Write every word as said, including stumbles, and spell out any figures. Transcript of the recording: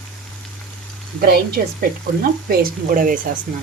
Grind చేసి పెట్టుకున్న పేస్ట్ని కూడా వేసేస్తున్నాను.